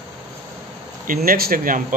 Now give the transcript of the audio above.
In next example.